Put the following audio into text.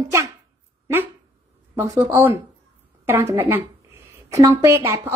ចាស់ណាបងសួរប្អូនត្រង់ចំណុចហ្នឹងក្នុងពេលដែល។